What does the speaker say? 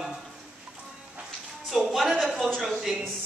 So one of the cultural things